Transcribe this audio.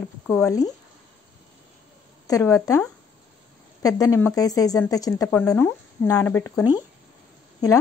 కలుపుకోవాలి. తరువాత పెద్ద నిమ్మకాయ సైజ్ అంత చింతపండును నానబెట్టుకుని ఇలా.